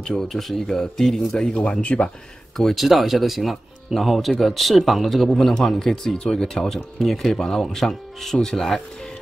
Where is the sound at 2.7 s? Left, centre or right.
Centre.